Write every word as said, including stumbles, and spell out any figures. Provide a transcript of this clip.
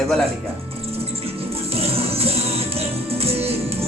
Level ninka.